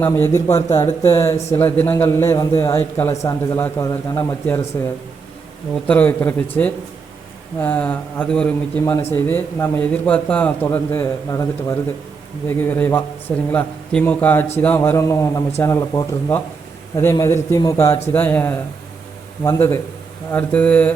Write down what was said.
நாம் எதிர்பார்த்த அடுத்த சில தினங்களிலே வந்து ஆயுட்கால சான்றிதழாக்குவதற்கான மத்திய அரசு உத்தரவை பிறப்பிச்சு. அது ஒரு முக்கியமான செய்தி. நம்ம எதிர்பார்த்தா தொடர்ந்து நடந்துட்டு வருது வெகு விரைவாக. சரிங்களா? திமுக ஆட்சி தான் வரணும் நம்ம சேனலில் போட்டிருந்தோம். அதே மாதிரி திமுக ஆட்சி தான் வந்தது. அடுத்தது.